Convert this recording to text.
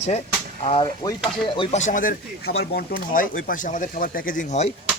আর ওই পাশে আমাদের খাবার বন্টন হয়, ওই পাশে আমাদের খাবার প্যাকেজিং হয়।